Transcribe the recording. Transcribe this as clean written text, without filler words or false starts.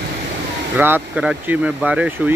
रात कराची में बारिश हुई।